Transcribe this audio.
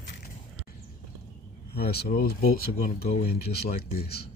All right, so those bolts are going to go in just like this.